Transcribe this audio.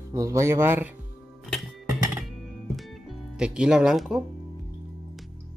Nos va a llevar tequila blanco.